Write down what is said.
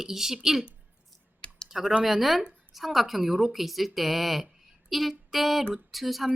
21. 자, 그러면은 삼각형 요렇게 있을 때 1대 루트 3.